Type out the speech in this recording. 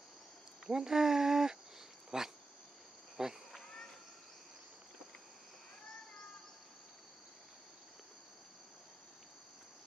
One, one, one.